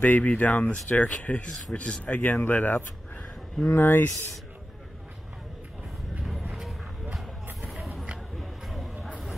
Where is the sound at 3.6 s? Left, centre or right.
Left.